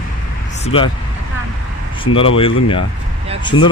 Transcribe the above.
Sibel. Şunlara bayıldım ya. Şunları.